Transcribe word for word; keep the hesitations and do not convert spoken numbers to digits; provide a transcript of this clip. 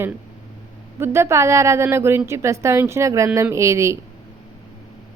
బుద్ధ పాదారాధన గురించి ప్రస్తావించిన గ్రంథం ఏది?